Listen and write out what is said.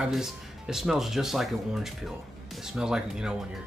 This, it smells just like an orange peel. It smells like, you know, when you're